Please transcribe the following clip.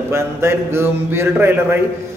അപ്പൊ എന്തായാലും ഗംഭീര ട്രെയിലറായി.